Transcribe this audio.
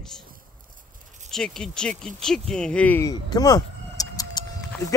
Chicken, chicken, chicken head. Come on. Let's go.